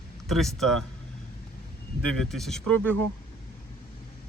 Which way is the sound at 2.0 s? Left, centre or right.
Centre.